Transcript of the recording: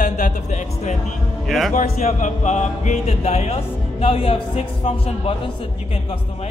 Than that of the X20. And of course, you have upgraded dials. Now you have 6 function buttons that you can customize.